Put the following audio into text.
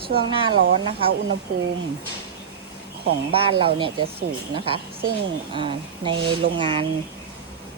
ช่วงหน้าร้อนนะคะ อุณหภูมิ ของบ้านเราเนี่ยจะสูงนะคะ ซึ่ง ในโรงงาน